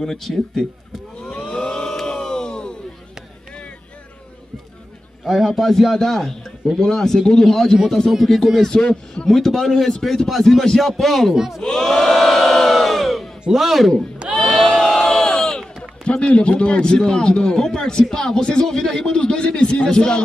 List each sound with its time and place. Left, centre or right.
0.0 s a man's voice: centre
1.3 s crowd: left
5.5 s a man's voice: centre
8.6 s a man's voice: centre
9.3 s a man's voice: centre
11.3 s speech: centre
11.6 s crowd: centre
13.5 s a man's voice: centre
14.3 s crowd: centre
16.0 s a man's voice: left